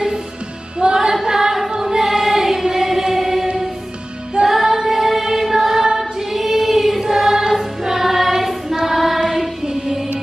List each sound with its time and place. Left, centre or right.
0.8 s music: right
1.2 s choir: centre
4.5 s music: centre
5.9 s choir: centre
9.2 s music: centre